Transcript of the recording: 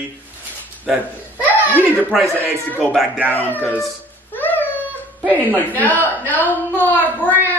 That we need the price of eggs to go back down because paying like no more brown.